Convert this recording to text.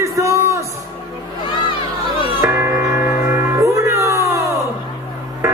¿Listos? ¡Uno!